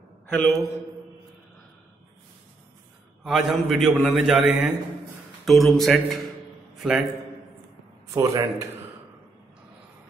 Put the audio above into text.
Hello, आज हम video बनाने जा रहे हैं 2 room set flat for rent.